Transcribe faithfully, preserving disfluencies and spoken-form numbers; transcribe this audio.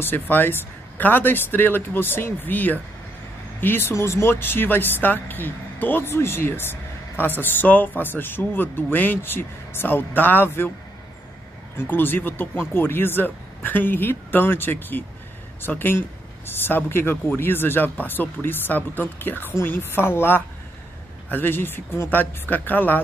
Você faz, cada estrela que você envia, isso nos motiva a estar aqui todos os dias. Faça sol, faça chuva, doente, saudável. Inclusive eu tô com uma coriza irritante aqui. Só quem sabe o que é coriza, já passou por isso, sabe o tanto que é ruim falar. Às vezes a gente fica com vontade de ficar calado.